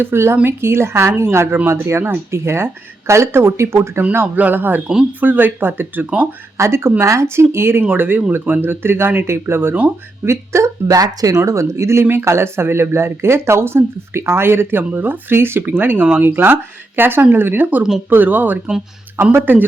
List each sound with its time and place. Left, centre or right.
0.0 s a woman's voice: right
4.4 s speech: right
6.6 s a woman's voice: right
10.2 s speech: right
11.3 s a woman's voice: right